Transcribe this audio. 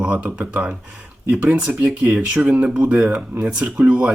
Багато питань. І принцип який: якщо він не буде циркулювати.